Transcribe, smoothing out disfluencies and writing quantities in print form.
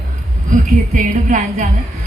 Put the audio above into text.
Okay, third ബ്രാഞ്ചാണ്.